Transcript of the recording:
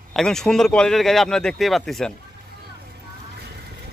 একদম সুন্দর কোয়ালিটির গাড়ি আপনারা দেখতেই পাচ্ছেন।